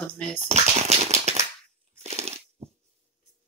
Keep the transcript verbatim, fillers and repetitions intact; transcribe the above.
Message.